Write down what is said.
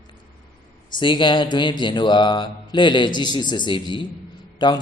ဆေးခန်းအတွင်းပြင်တို့အားလှည့်လည်ကြည့်ရှုစစ်ဆေးပြီးတောင်